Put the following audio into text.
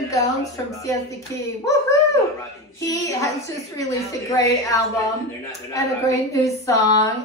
Gomes from Siesta Key. Woohoo! He has just released a great album and a great new song.